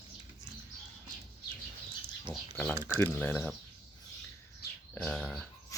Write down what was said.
โอ้กำลังขึ้นเลยนะครับ